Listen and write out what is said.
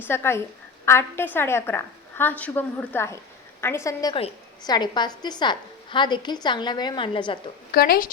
सकाळी 8 ते 11:30 हा शुभ मुहूर्त आहे आणि संध्याकाळी 5:30 ते 7 हा देखील चांगला वेळ मानला जातो. गणेश.